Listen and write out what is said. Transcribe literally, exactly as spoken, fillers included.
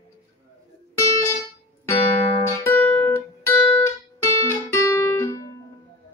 (no speech)